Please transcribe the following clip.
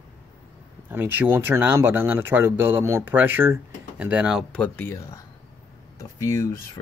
I mean, she won't turn on, but I'm gonna try to build up more pressure, and then I'll put the fuse for.